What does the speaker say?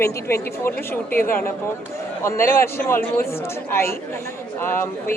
2024-ൽ shoot ചെയ്തതാണ്. അപ്പോൾ 1.5 വർഷം ഓൾമോസ്റ്റ് ആയി. അപ്പോൾ.